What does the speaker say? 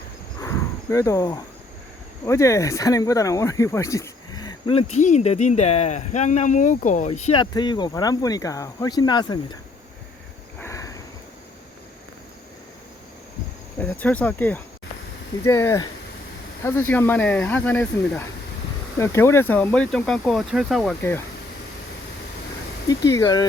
그래도 어제 산행보다는 오늘이 훨씬, 물론 뒤인데 회향나무 없고 씨앗 트이고 바람 부니까 훨씬 낫습니다. 그래서 철수할게요. 이제 5시간 만에 하산했습니다. 개울에서 머리 좀 감고 철수하고 갈게요. 이끼를.